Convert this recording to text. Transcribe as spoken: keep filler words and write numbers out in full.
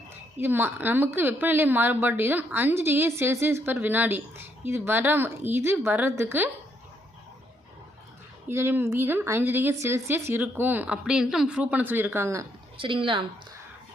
இது மா நமக்கு வெப்பநிலை மாறுபாட்டு வீதம் அஞ்சு degree Celsius per வினாடி. இது வர இது வர்றதுக்கு இதனுடைய வீதம் அஞ்சு டிகிரி செல்சியஸ் இருக்கும் அப்படின்ட்டு நம்ம ப்ரூவ் பண்ண சொல்லியிருக்காங்க, சரிங்களா?